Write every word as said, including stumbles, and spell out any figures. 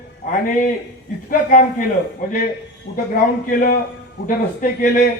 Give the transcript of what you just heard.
आणि इतकं काम केलं, म्हणजे कुठं ग्राउंड केलं, कुठं रस्ते केले.